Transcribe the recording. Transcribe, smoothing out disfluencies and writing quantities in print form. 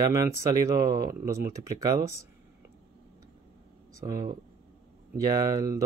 Ya me han salido los multiplicados. So, ya el